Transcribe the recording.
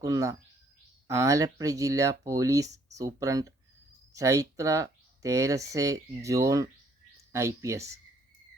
Alappuzha ജില്ലാ police superintendent Chaitra Therese John IPS.